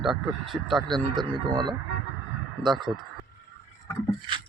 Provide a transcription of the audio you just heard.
Doctor Fixit टाकल्यानंतर मी तुम्हाला दाखवतो.